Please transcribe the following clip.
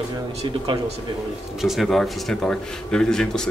Takže oni si dokážou asi vyhodit. Přesně tak, přesně tak. Je vidět, že jim to sedí.